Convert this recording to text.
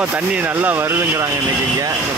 தண்ணி நல்லா வருதுங்கிறாங்க இன்னைக்கு இங்கே.